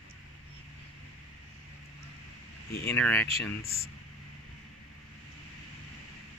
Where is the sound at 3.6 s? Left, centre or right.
Left.